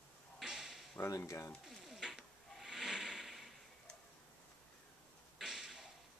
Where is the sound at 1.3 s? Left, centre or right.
Left.